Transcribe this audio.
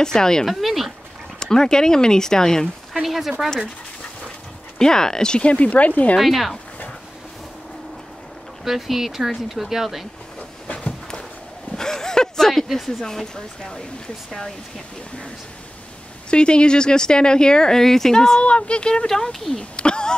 A stallion. A mini. I'm not getting a mini stallion. Honey has a brother. Yeah, she can't be bred to him. I know. But if he turns into a gelding. But this is only for a stallion, because stallions can't be with mares. So you think he's just going to stand out here, or you think No, I'm going to get him a donkey.